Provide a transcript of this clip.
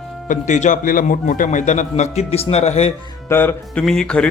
पण तेजा आपल्याला मोठमोठ्या मैदानात नक्कीच दिसणार आहे. तर तुम्ही ही खरेदी.